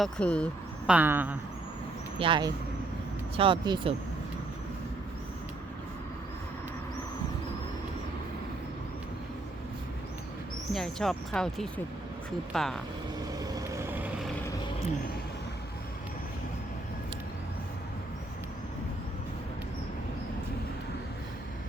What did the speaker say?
ก็คือป่า ยาย ชอบที่สุด ยายชอบเข้าที่สุดคือป่า